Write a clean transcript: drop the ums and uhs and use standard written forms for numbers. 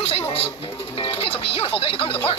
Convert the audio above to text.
It's a beautiful day to come to the park.